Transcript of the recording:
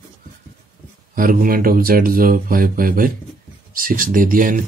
Argument of z जो 5 pi by 6 दे दिया। इन।